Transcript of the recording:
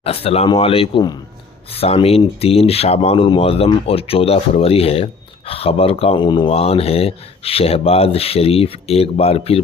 अस्सलामुअलैकुम सामीन, 3 शाबानुल मुअज़्ज़म और 14 फरवरी है। ख़बर का उन्वान है, शहबाज शरीफ एक बार फिर।